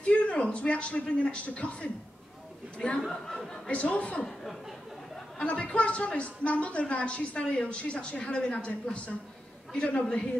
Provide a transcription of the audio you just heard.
Funerals, we actually bring an extra coffin. Yeah? It's awful. And I'll be quite honest, my mother, right, she's very ill. She's actually a heroin addict, bless her. You don't normally hear